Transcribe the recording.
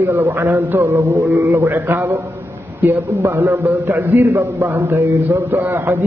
Lagu canaanto, lagu ciqaabo yaad u baahnaan badan, tacsiir baad u baahan tahay, sababtoo ah.